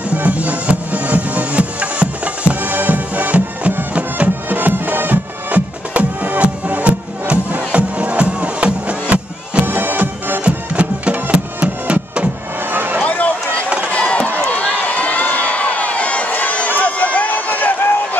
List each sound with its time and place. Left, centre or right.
0.1 s music: right
9.7 s music: right
10.4 s music: right
12.7 s a sound: right
13.0 s a sound: left
13.8 s run: left